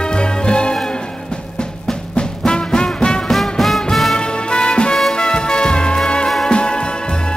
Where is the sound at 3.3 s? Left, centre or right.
Centre.